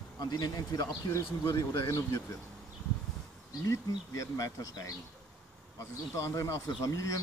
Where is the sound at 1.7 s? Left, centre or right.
Left.